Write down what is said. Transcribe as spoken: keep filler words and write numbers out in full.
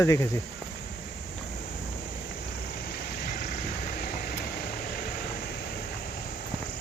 রেখেছে।